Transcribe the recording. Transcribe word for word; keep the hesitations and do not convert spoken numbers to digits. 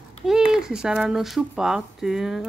Eh, si saranno sciupati.